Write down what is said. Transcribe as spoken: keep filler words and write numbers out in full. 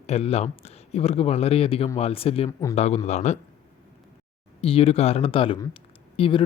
എല്ലാം ഇവർക്ക് വളരെയധികം വാത്സല്യം ഉണ്ടാകുന്നതാണ്. ഈയൊരു കാരണത്താലും ഇവരുടെ.